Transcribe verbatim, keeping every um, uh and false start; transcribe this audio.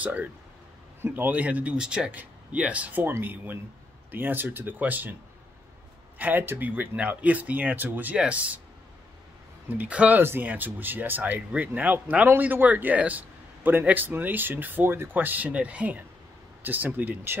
Absurd. All they had to do was check yes for me when the answer to the question had to be written out if the answer was yes. And because the answer was yes, I had written out not only the word yes, but an explanation for the question at hand. Just simply didn't check.